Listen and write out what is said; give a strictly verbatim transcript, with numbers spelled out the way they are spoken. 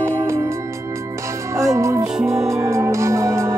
I will share my